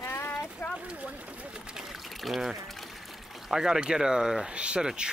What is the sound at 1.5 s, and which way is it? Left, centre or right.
Speech, centre.